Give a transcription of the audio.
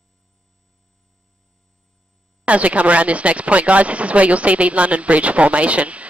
As we come around this next point, guys, this is where you'll see the London Bridge formation.